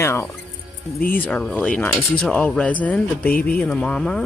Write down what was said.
Now, these are really nice. These are all resin, the baby and the mama.